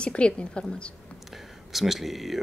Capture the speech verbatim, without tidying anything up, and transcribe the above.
Секретная информация. В смысле,